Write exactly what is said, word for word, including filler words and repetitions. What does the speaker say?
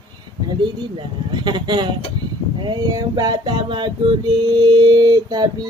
Ready na. Ay, ang bata makulit. Happy.